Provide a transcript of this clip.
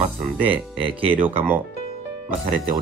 ますんで、軽量化も、されてお